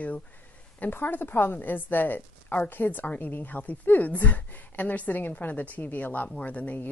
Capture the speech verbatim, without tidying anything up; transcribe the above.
And part of the problem is that our kids aren't eating healthy foods and they're sitting in front of the T V a lot more than they